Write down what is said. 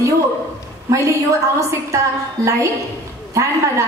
मैले यो आवश्यकतालाई ध्यानमा।